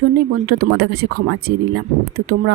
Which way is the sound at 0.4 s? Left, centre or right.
Right.